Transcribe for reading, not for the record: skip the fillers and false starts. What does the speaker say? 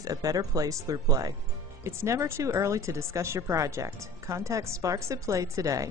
A better place through play. It's never too early to discuss your project. Contact Sparks at Play today.